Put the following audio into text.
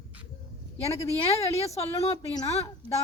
எனக்கு இது ஏன் வெளியே சொல்லணும் அப்படின்னா,